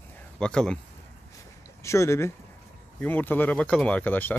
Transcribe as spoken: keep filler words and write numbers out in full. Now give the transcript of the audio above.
Bakalım. Şöyle bir yumurtalara bakalım arkadaşlar.